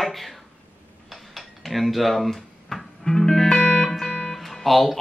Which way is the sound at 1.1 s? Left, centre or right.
Centre.